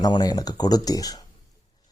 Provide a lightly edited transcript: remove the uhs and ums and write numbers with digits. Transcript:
கணவனை எனக்கு கொடுத்தீர்.